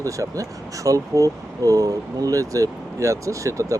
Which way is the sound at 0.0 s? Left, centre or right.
Right.